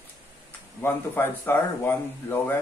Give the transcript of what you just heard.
1 to 5 star, 1 lowest.